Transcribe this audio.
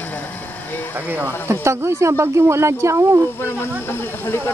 Tagtagey, singa bagyo mo ladya, oh.